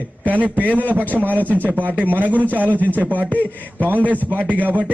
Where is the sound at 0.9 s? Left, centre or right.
Right.